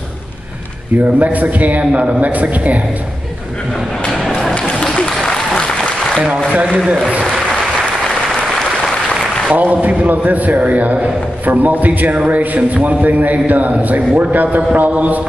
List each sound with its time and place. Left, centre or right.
0.9 s a man's voice: right
4.8 s applause: centre
6.7 s a man's voice: centre
9.6 s a man's voice: right